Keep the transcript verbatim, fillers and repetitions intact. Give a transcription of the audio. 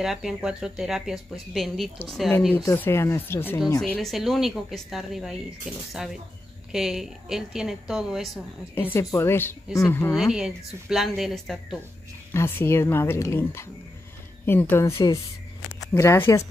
Terapia en cuatro terapias, pues bendito sea Dios. Bendito Sea nuestro Señor. Entonces Él es el único que está arriba ahí, que lo sabe, que Él tiene todo eso. Ese poder. Ese uh-huh. poder, y en su plan de Él está todo. Así es, Madre linda. Entonces, gracias.